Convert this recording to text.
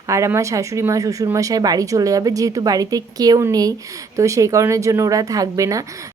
আর আমার শাশুড়ি মা শ্বশুরমশাই বাড়ি চলে যাবে, যেহেতু বাড়িতে কেউ নেই তো সেই কারণের জন্য ওরা থাকবে না।